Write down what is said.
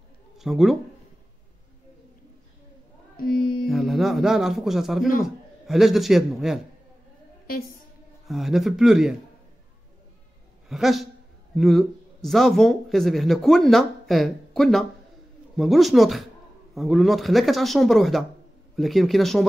شنو نقولوا؟ يلا هنا نعرفوك واش تعرفي ولا ما. علاش درتي هاد nous؟ يلا. S. هنا في ال pluriel، لحقاش nous avons réservé، حنا كنا ما نقولوش notre، نقولوا notre لا كانت على chambre وحده، ولكن كاينه chambre.